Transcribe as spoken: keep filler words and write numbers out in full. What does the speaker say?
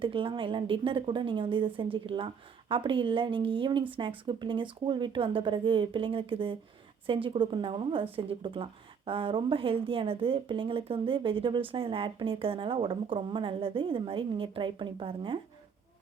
எடுத்துக்கலாம். எல்லாம் டின்னருக்கு கூட நீங்கள் வந்து இதை செஞ்சுக்கலாம். அப்படி இல்லை நீங்கள் ஈவினிங் ஸ்நாக்ஸ்க்கு பிள்ளைங்க ஸ்கூல் விட்டு வந்த பிறகு பிள்ளைங்களுக்கு இது செஞ்சு கொடுக்கணுன்னாலும் அதை செஞ்சு கொடுக்கலாம். ரொம்ப ஹெல்த்தியானது. பிள்ளைங்களுக்கு வந்து வெஜிடபிள்ஸ்லாம் இதில் ஆட் பண்ணியிருக்கிறதுனால உடம்புக்கு ரொம்ப நல்லது. இது மாதிரி நீங்கள் ட்ரை பண்ணி பாருங்கள்.